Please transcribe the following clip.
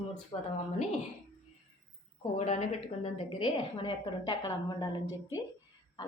ముడిచిపోతాం అమ్మని కూడానే పెట్టుకుందాం దగ్గరే, మనం ఎక్కడుంటే అక్కడ అమ్మ ఉండాలని చెప్పి.